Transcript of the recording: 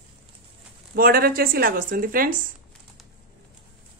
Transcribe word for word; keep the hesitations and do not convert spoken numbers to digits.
Border వచ్చేసి ఇలాగ వస్తుంది ఫ్రెండ్స్.